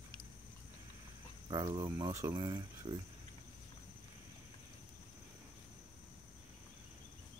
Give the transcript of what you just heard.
Got a little muscle in it, see?